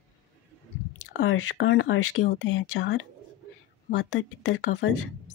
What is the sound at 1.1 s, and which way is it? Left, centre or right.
Speech, left.